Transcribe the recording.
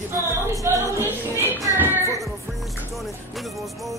Oh, he got a little sticker.